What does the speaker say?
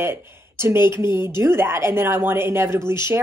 to make me do that. And then I want to inevitably share.